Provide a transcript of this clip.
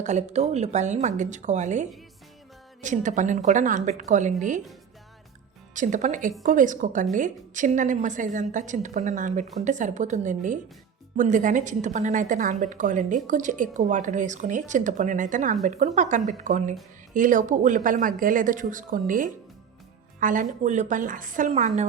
కలుపుతూ ఉల్లిపాయలను మగ్గించుకోవాలి. చింతపండుని కూడా నానబెట్టుకోవాలండి. చింతపండు ఎక్కువ వేసుకోకండి, చిన్న నిమ్మ సైజ్ అంతా చింతపండు నానబెట్టుకుంటే సరిపోతుందండి. ముందుగానే చింతపండుని అయితే నానబెట్టుకోవాలండి. కొంచెం ఎక్కువ వాటర్ వేసుకుని చింతపండుని అయితే నానబెట్టుకుని పక్కన పెట్టుకోండి. ఈలోపు ఉల్లిపాయలు మగ్గే లేదో చూసుకోండి. అలానే ఉల్లిపాయలు అస్సలు.